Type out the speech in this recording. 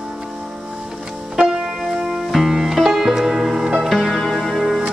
(no speech)